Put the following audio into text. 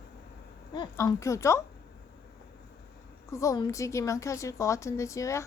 응? 안 켜져? 그거 움직이면 켜질 것 같은데, 지우야?